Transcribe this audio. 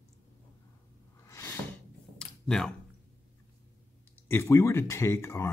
Now, if we were to take our